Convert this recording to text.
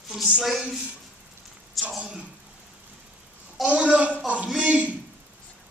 From slave to owner. Owner of me.